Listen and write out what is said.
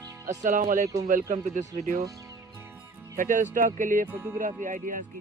अस्सलाम वालेकुम, welcome to this video. Shutterstock के लिए फोटोग्राफी आइडियाज़ की।